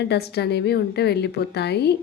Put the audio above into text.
Dust అనేవి ఉంటే వెళ్ళిపోతాయి.